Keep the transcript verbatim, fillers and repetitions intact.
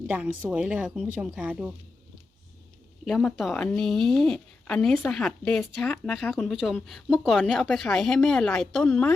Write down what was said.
ด่างสวยเลยค่ะคุณผู้ชมค่ะดู แล้วมาต่ออันนี้ อันนี้สหัสเดชะนะคะ คุณผู้ชม เมื่อก่อนเนี่ยเอาไปขายให้แม่หลายต้นมา